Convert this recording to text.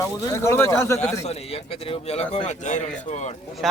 431 રૂપિયા લખો, જય રણછોડ.